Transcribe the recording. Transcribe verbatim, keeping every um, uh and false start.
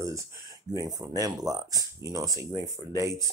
You ain't from them blocks. You know what I'm saying? You ain't from they.